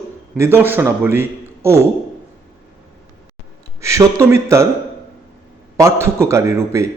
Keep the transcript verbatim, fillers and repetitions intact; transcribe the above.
নিদর্শনাবলী ও সত্যমিথ্যার পার্থক্যকারী রূপে।